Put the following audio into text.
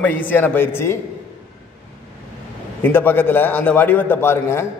ரொம்ப ஈஸியான பயிற்சி. இந்த பக்கத்தில் அந்த வடிவத்தை பாருங்கள்.